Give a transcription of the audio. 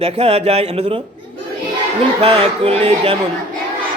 দেখা যায়। আমরা ধরো আঙ্গুল ফাঁক করলে যেমন।